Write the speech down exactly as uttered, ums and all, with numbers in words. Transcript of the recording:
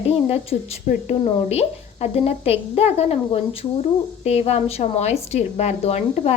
ಕಡ್ಡಿಯಿಂದ ಚುಚ್ಚಿಬಿಟ್ಟು ನೋಡಿ, ಅದನ್ನು ತೆಗೆದಾಗ ನಮಗೊಂಚೂರು ತೇವಾಂಶ ಮಾಯ್ಸ್ಟ್ ಇರಬಾರ್ದು, ಅಂಟಬಾರ್ದು.